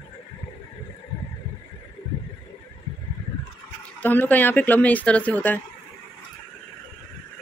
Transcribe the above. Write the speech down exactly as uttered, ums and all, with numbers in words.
तो हम लोग का यहाँ पे क्लब में इस तरह से होता है।